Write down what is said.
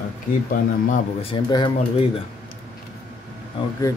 Aquí Panamá, porque siempre se me olvida. Aunque.